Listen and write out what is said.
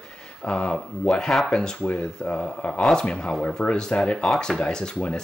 What happens with osmium, however, is that it oxidizes when it's